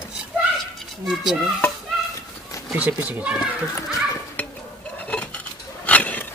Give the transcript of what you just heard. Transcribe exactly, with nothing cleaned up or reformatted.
पीछे पीछे खींचो।